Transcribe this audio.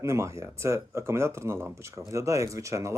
Не магія, це акумуляторна лампочка. Виглядає як звичайна.